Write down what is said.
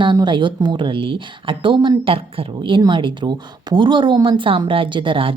453ರಲ್ಲಿ Ottoman ಟರ್ಕರು ಏನು ಮಾಡಿದರು? ಪೂರ್ವ ರೋಮನ್ ಸಾಮ್ರಾಜ್ಯದ.